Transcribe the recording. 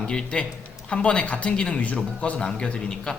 남길 때 한 번에 같은 기능 위주로 묶어서 남겨드리니까.